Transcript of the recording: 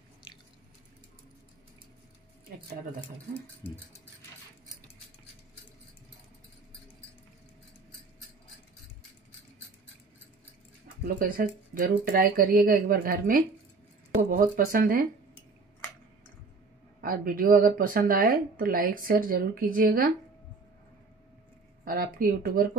एक आरो देखा। आप लोग ऐसा ज़रूर ट्राई करिएगा एक बार घर में, वो बहुत पसंद है। और वीडियो अगर पसंद आए तो लाइक शेयर ज़रूर कीजिएगा और आपके यूट्यूबर को।